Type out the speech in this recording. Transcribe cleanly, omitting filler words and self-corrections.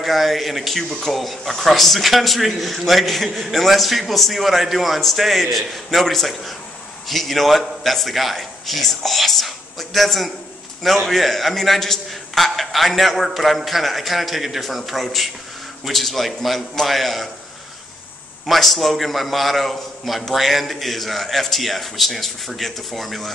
Guy in a cubicle across the country. Like, unless people see what I do on stage, nobody's like, you know what? That's the guy. He's awesome. Like, that's no, yeah. I mean, I network, but I kind of take a different approach, which is like my slogan, my motto, my brand is FTF, which stands for Forget the Formula.